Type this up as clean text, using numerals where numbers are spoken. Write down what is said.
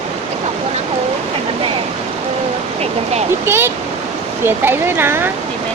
ไอ้สองคนนั้นเขาแข่งกันแดดเออแข่งกันแดด พี่กิ๊กเสียใจด้วยนะ